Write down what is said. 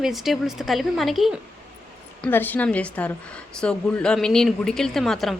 వెజిటేబుల్స్తో కలిపి మనకి దర్శనం చేస్తారు. So I mean నేను గుడికి వెళ్తే మాత్రం.